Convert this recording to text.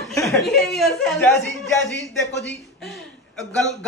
Behave yourself. जैसी जैसी देखो जी।